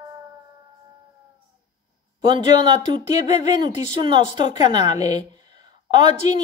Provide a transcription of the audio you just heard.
Buongiorno a tutti e benvenuti sul nostro canale. Oggi